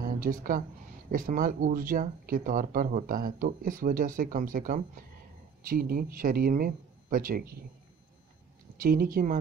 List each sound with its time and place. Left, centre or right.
0.0 s speech: right
8.7 s speech: right